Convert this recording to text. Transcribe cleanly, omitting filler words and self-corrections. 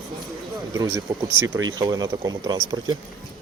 Друзі, покупці приїхали на такому транспорті.